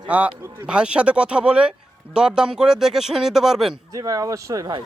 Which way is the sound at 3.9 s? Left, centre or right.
Right.